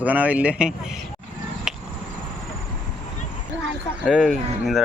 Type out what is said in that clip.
ನಾವ್ ಇಲ್ಲಿ. ಏಯ್ ನಿಂದ್ರ.